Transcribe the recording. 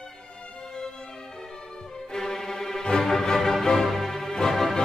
(no speech)